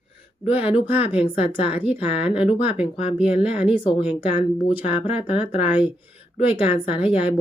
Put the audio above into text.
ด้วยอานุภาพแห่งสัจจะอธิษฐาน อานุภาพแห่งความเพียร และอานิสงส์แห่งการบูชาพระรัตนตรัย ด้วยการสาธยายบท